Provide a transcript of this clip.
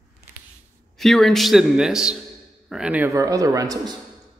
If you were interested in this or any of our other rentals,